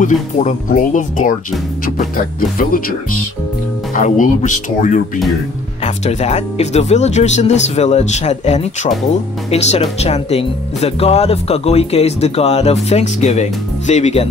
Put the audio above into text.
With the important role of guardian to protect the villagers. I will restore your beard. After that, if the villagers in this village had any trouble, instead of chanting, "The God of Kagoike is the God of Thanksgiving," they began